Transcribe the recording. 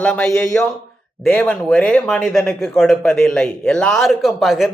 வல்லமையையும் தேவன் ஒரே மனிதனுக்கு கொடுப்பதில்லை, எல்லாருக்கும் பகிர்ந்து.